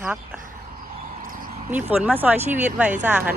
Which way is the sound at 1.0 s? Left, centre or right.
Right.